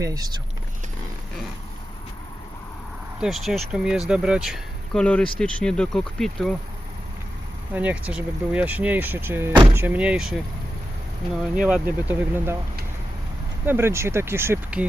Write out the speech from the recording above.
Miejscu. Też ciężko mi jest dobrać kolorystycznie do kokpitu. A nie chcę, żeby był jaśniejszy czy ciemniejszy. No nieładnie by to wyglądało. Dobra, dzisiaj taki szybki.